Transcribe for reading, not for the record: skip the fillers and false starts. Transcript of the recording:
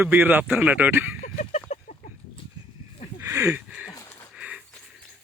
Beer రాపుతారు అన్నట్టు ఒకటి.